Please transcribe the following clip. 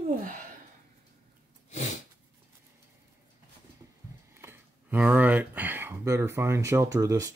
All right, we better find shelter this